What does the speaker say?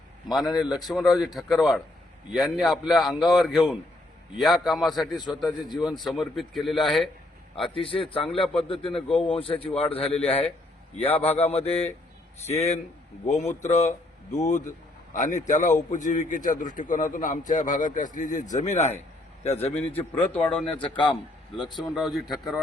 माननीय लक्ष्मणरावजी ठक्करवाड यांनी आपल्या अंगावर घेऊन या कामासाठी स्वतःचे जीवन समर्पित केलेले आहे. अतिशय चांगल्या पद्धतीनं गोवंशाची वाढ झालेली आहे. या भागामध्ये शेण, गोमूत्र, दूध आणि त्याला उपजीविकेच्या दृष्टिकोनातून आमच्या या भागात असलेली जी जमीन आहे, त्या जमिनीची प्रत वाढवण्याचं काम लक्ष्मणरावजी ठक्करवाड.